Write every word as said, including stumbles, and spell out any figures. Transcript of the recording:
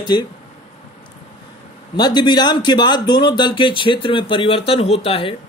मध्य विराम के बाद दोनों दल के क्षेत्र में परिवर्तन होता है।